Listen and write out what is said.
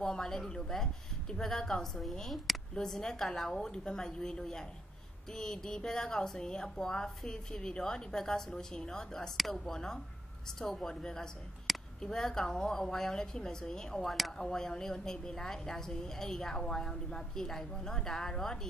ပေါ်မှာလည်းဒီလိုပဲဒီဘက်ကကောင်ဆိုရင်လိုချင်တဲ့ color ကိုဒီဘက်မှာရွေးလို့ရတယ်။ဒီဘက်ကကောင်ဆိုရင်အပေါ်က fill ဖြစ်ပြီးတော့ဒီဘက်ကဆိုလို့ရှိရင်တော့သူက stroke ပေါ့နော်။ stroke ပေါ့။ဒီဘက်ကဆိုရင်ဒီဘက်ကကောင်ကိုအဝါရောင်လေးဖြစ်မယ်ဆိုရင်အဝါရောင်လေးကိုနှိပ်ပေးလိုက်။ဒါဆိုရင်အဲ့ဒီကအဝါရောင်ဒီမှာပြည့်လိုက်ပေါ့နော်ဒါကတော့ဒီ